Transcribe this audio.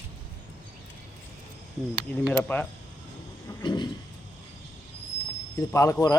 ఇది మిరప, ఇది పాలకూర.